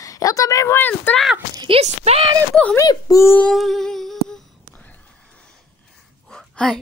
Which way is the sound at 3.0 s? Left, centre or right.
Left.